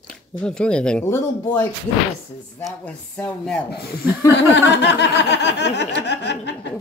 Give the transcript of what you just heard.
I don't do anything. Little boy penises. That was so metal.